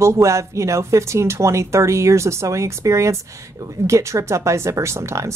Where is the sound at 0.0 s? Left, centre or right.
Right.